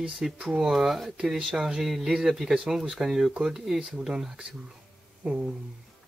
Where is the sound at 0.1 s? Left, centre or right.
Centre.